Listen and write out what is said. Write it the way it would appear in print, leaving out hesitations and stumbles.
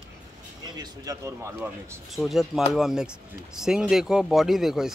ये भी सुजत और मालवा मिक्स। सोजत मालवा मिक्स। सिंग देखो, बॉडी देखो।